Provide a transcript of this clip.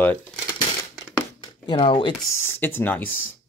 But, you know, it's nice.